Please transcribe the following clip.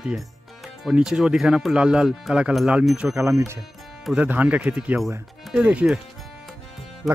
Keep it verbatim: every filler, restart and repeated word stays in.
है। और नीचे जो दिख रहा है ना आपको लाल लाल काला काला लाल मिर्च और काला मिर्च है। उधर धान का खेती किया हुआ है। ये देखिए।